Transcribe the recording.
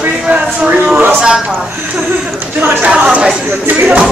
Free Russell. .com.